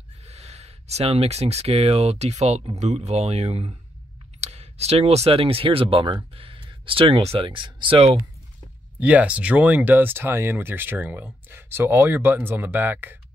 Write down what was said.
Sound mixing scale, default boot volume, steering wheel settings. Here's a bummer. Steering wheel settings. So yes, Droying does tie in with your steering wheel. So all your buttons on the back.